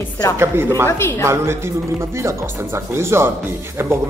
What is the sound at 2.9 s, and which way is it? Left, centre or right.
Speech, right.